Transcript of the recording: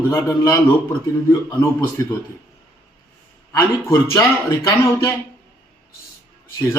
उद्घाटनला लोकप्रतिनिधी अनुपस्थित होते आणि खुर्च्या रिकाम्या होत्या. शेजारी.